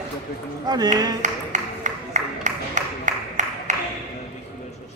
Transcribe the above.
Allez.